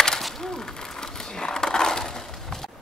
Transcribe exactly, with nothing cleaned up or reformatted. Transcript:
Ooh, shit.